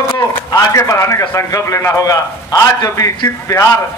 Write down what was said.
को आगे बढ़ाने का संकल्प लेना होगा। आज जो विकसित बिहार।